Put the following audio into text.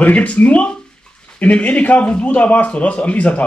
Aber den gibt's nur in dem Edeka, wo du da warst, oder was? Am Isartal.